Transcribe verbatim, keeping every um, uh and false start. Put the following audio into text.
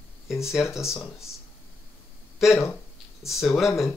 En ciertas zonas. Pero seguramente.